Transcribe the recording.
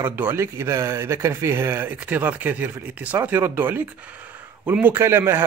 يردوا عليك إذا كان فيه اكتظاظ كثير في الاتصالات يردوا عليك. والمكالمه.